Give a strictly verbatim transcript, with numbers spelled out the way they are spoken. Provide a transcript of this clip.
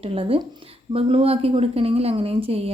ഉള്ളത്. അപ്പോൾ ഗ്ലൂ ആക്കി കൊടുക്കണമെങ്കിൽ അങ്ങനെയും ചെയ്യാം.